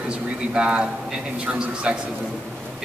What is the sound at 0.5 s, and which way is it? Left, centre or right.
Speech, centre.